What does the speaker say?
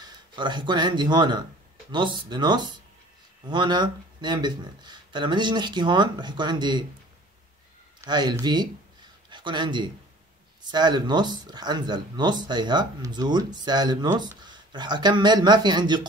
فراح يكون عندي هون نص بنص وهنا اثنين باثنين. فلما نيجي نحكي هون راح يكون عندي هاي ال V، راح يكون عندي سالب نص، راح انزل نص، هيها نزول سالب نص، راح أكمل، ما في عندي.